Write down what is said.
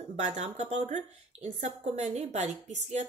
बादाम का पाउडर, इन सबको मैंने बारीक पीस लिया।